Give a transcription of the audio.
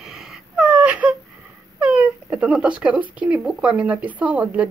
Это Наташка русскими буквами написала для